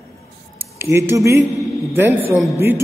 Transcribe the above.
A to B, then from B to